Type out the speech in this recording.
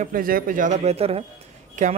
अपने जगह पे ज़्यादा बेहतर है। कैमरा।